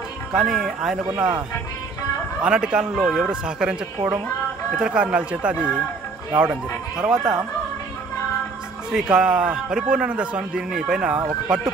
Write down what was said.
కానీ ఆయనకున్న ఆనాటి కాలంలో ఎవరు సహకరించకపోవడము, ఇతర కారణాల చేత అది రావడం జరిగింది. తర్వాత శ్రీ పరిపూర్ణానంద స్వామి దీనిని పైన ఒక పట్టు